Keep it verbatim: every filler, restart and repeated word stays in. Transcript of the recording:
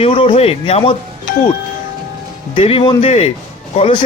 New road হয়ে নিয়ামতপুর দেবী মন্দিরে কলসে।